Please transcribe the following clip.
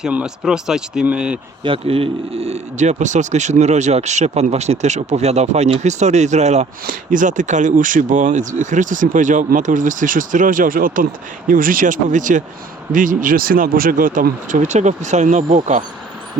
Sprostać tym, jak Dzieje Apostolskie 7 rozdział, jak Szczepan właśnie też opowiadał fajnie historię Izraela i zatykali uszy, bo Chrystus im powiedział, Mateusz 26 rozdział, że odtąd nie ujrzycie, aż powiecie, że Syna Bożego tam człowieczego wpisali na obłokach.